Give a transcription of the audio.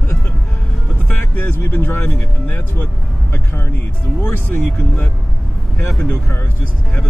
But the fact is, we've been driving it, and that's what a car needs. The worst thing you can let happen to a car is just have it